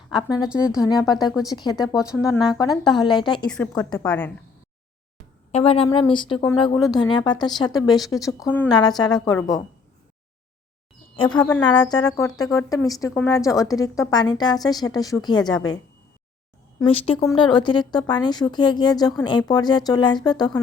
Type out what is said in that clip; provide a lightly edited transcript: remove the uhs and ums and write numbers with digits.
আপনারা যদি ধনিয়া পাতা কুচি খেতে পছন্দ না করেন তাহলে এটা স্কিপ করতে পারেন। এবার আমরা মিষ্টি কুমড়াগুলো ধনিয়া পাতার সাথে বেশ কিছুক্ষণ নাড়াচাড়া করব। এভাবে নাড়াচাড়া করতে করতে মিষ্টি কুমড়ার যে অতিরিক্ত পানিটা আছে সেটা শুকিয়ে যাবে। মিষ্টি কুমড়ার অতিরিক্ত পানি শুকিয়ে গিয়ে যখন এই পর্যায়ে চলে আসবে তখন